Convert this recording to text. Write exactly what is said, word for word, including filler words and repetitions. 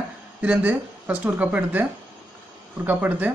இதுலேருந்து ஃபஸ்ட்டு ஒரு கப் எடுத்து ஒரு கப் எடுத்து.